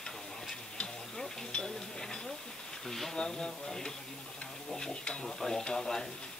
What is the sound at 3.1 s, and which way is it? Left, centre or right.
Speech, centre.